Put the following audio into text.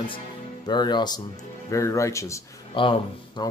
Very awesome, very righteous. I